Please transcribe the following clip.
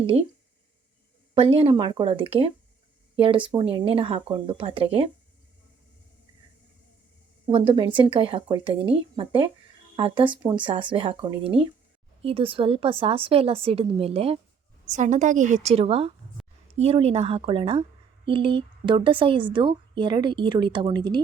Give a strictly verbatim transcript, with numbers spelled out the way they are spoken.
ಇಲ್ಲಿ ಪಲ್ಯನ ಮಾಡ್ಕೊಳ್ಳೋದಕ್ಕೆ ಎರಡು ಸ್ಪೂನ್ ಎಣ್ಣೆನ ಹಾಕ್ಕೊಂಡು ಪಾತ್ರೆಗೆ ಒಂದು ಮೆಣಸಿನ್ಕಾಯಿ ಹಾಕ್ಕೊಳ್ತಾ ಇದ್ದೀನಿ ಮತ್ತು ಅರ್ಧ ಸ್ಪೂನ್ ಸಾಸಿವೆ ಹಾಕ್ಕೊಂಡಿದ್ದೀನಿ. ಇದು ಸ್ವಲ್ಪ ಸಾಸಿವೆ ಎಲ್ಲ ಸಿಡಿದ ಮೇಲೆ ಸಣ್ಣದಾಗಿ ಹೆಚ್ಚಿರುವ ಈರುಳ್ಳಿನ ಹಾಕ್ಕೊಳ್ಳೋಣ. ಇಲ್ಲಿ ದೊಡ್ಡ ಸೈಜ್ದು ಎರಡು ಈರುಳ್ಳಿ ತಗೊಂಡಿದ್ದೀನಿ.